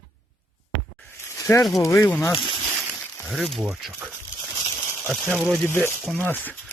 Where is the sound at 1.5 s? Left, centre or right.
Left.